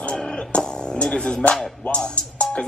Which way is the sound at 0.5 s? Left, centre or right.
Left.